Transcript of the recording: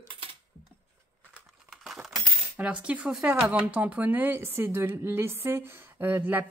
Alors, ce qu'il faut faire avant de tamponner, c'est de laisser de la